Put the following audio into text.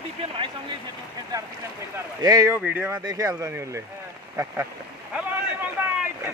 दिपेन भाइसँगै। ए यो भिडियोमा देखिहाल्छ नि उसले। हेलो।